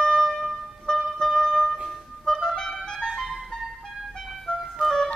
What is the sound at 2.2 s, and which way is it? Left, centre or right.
Clarinet, centre.